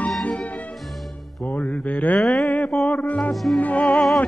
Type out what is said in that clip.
Volveré por las noches.